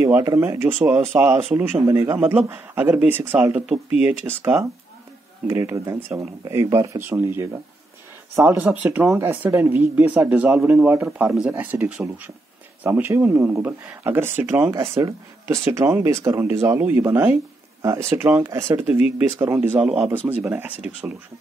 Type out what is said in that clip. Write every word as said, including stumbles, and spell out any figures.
Water में जो solution बनेगा, मतलब अगर बेसिक साल्ट तो पीएच इसका greater than seven होगा। एक बार फिर सुन लीजिएगा, salts of strong acid and weak base are dissolved in water forms an acidic solution. समझ है म्योन गोबर, अगर स्ट्रॉन्ग एसिड तो स्ट्रॉन्ग बेस करहुन डिजॉल्व, ये बनाए स्ट्रॉन्ग एसिड तो वीक बेस करहुन डिजॉल्व आपस में, ये बनाए एसिडिक सोल्यूशन।